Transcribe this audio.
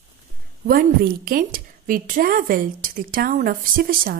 One weekend, we traveled to the town of Shivashankar.